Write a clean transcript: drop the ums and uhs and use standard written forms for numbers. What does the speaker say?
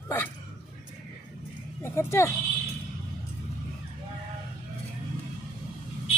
বাহ, দেখেছ?